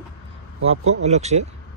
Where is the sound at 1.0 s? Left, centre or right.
Right.